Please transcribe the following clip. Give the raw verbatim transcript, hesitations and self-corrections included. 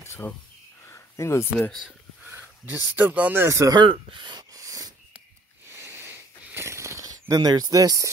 So, I think it was this. Just stepped on this, it hurt. Then there's this.